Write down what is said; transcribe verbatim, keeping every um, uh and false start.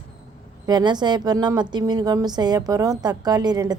இப்போ என்ன செய்ய போகிறோன்னா, மத்தி மீன் குழம்பு செய்ய போகிறோம். தக்காளி ரெண்டு.